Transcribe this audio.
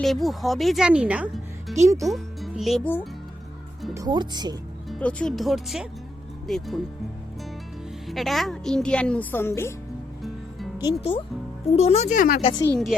লেবু হবে জানি না, কিন্তু লেবু ধরছে, প্রচুর ধরছে। দেখুন, এটা ইন্ডিয়ান মুসম্বি, কিন্তু পুরনো যে আমার কাছে ইন্ডিয়ান।